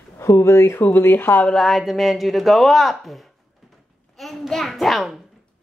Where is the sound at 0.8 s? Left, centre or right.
Left.